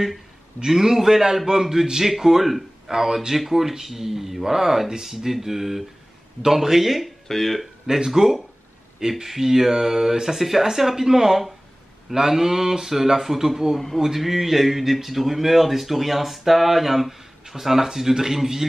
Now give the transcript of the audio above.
Du nouvel album de J. Cole. Alors J. Cole qui, voilà, a décidé d'embrayer. Ça y est. Let's go. Et puis ça s'est fait assez rapidement, hein. L'annonce, la photo, au début il y a eu des petites rumeurs, des stories Insta, je crois que c'est un artiste de Dreamville.